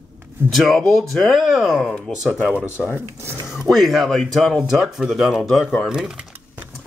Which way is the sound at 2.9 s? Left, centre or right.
Right.